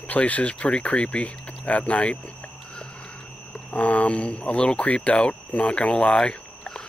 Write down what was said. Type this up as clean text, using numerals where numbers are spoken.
Place is pretty creepy at night. A little creeped out, not gonna lie.